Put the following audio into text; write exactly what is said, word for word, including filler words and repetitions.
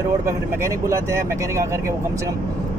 Road पर फिर mechanic बुलाते हैं, मैकेनिक आकर के वो कम से कम।